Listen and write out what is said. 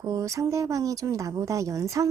상대방이 좀 나보다 연상.